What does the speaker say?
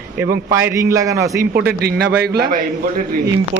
এবং পায়ে রিং লাগানো আছে, ইম্পোর্টেড রিং না ভাই এগুলা? হ্যাঁ ভাই, ইম্পোর্টেড রিং।